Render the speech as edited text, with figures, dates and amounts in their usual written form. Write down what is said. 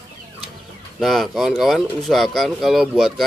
Nah, kawan-kawan usahakan kalau buat